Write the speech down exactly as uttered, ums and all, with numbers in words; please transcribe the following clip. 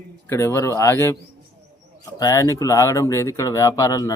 ఇక్కడ ఎవరు ఆగే ప్రయాణికులు ఆగడం లేదు. ఇక్కడ వ్యాపారాలు.